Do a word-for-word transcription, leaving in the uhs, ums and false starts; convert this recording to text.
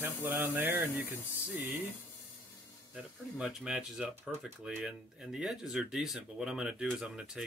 Template on there, and you can see that it pretty much matches up perfectly, and, and the edges are decent, but what I'm gonna do is I'm gonna take